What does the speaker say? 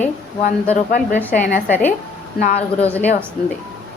100 రూపాయల బ్రష్ అయినా సరే 4 రోజులే వస్తుంది.